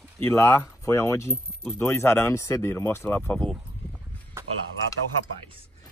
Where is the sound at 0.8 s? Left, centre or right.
Left.